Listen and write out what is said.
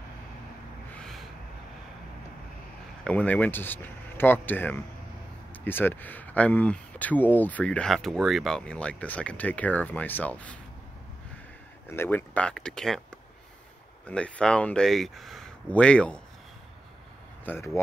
And when they went to talk to him, he said, "I'm too old for you to have to worry about me like this. I can take care of myself." And they went back to camp, and they found a whale that had